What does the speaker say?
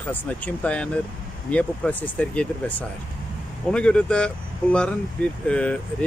Arxasında kim dayanır, niyə bu proseslər gedir və s. Ona görə də bunların bir